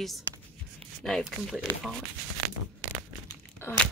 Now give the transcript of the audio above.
Now it's completely falling.